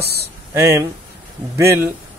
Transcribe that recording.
M. Bill.